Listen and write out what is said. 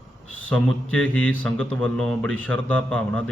سموچے ہی سنگت ولوں بڑی شردھا بھاونا دے۔